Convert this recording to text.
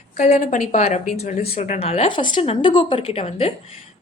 கல்யாணம் பண்ணிப்பார் அப்படின்னு சொல்லி சொல்கிறனால ஃபஸ்ட்டு நந்தகோபர் கிட்ட வந்து.